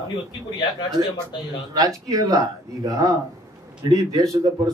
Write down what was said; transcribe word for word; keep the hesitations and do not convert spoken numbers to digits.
ನೀವು ಅಕ್ಕಿ ಕೊಡಿ, ಯಾಕೆ ರಾಜಕೀಯ ಮಾಡ್ತಾ ಇದ್ದೀರಾ? ರಾಜಕೀಯ ಅಲ್ಲ, ಈಗ ಇಡೀ ದೇಶದ ಪರಿಸ್ಥಿತಿ.